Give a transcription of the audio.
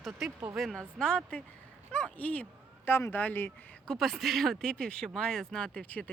То ти повинна знати. Ну і там далі купа стереотипів, що має знати вчитель.